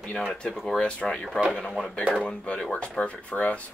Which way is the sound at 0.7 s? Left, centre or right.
Centre.